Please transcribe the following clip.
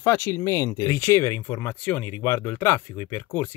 Facilmente ricevere informazioni riguardo il traffico, i percorsi.